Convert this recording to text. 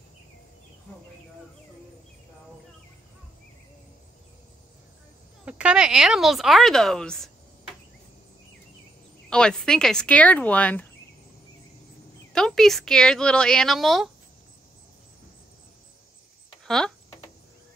Oh my God, so many smells. What kind of animals are those? Oh, I think I scared one. Don't be scared, little animal. Huh?